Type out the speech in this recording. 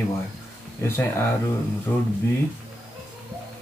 भयो। यो चाहिँ are root be.